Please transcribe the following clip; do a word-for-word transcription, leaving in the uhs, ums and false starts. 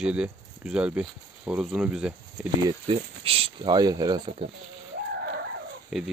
Güzel bir horozunu bize hediye etti. Şşt, hayır Hera sakın. Hediye.